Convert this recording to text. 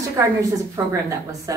Master Gardeners is a program that was set